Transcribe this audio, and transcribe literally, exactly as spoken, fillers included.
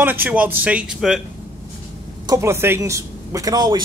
One or two odd seats, but a couple of things. We can always